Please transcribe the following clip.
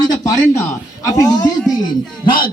দিতে পারেন না। আপনি নির্দেশ দিন, রাজ।